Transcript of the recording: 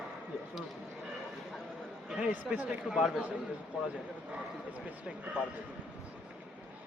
এখানে স্পেসটা একটু বাড়বে স্যার, এটা করা যায়, স্পেসটা একটু বাড়বে।